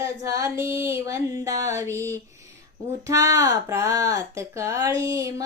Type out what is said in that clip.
झाली वंदावी. उठा प्रात काळी.